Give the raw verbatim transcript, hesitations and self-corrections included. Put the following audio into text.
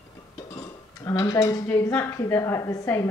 And I'm going to do exactly the, uh, the same.